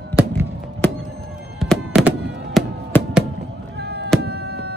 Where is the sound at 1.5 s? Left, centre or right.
Centre.